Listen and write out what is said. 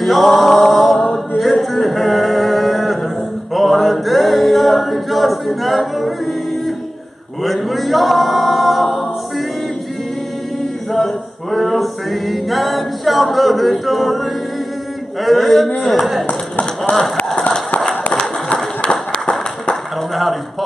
All get to heaven, what a day of rejoicing that will be. When we all see Jesus, we'll sing and shout the victory. Amen. All right. I don't know how these